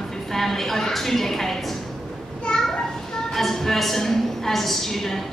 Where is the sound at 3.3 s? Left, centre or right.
Centre.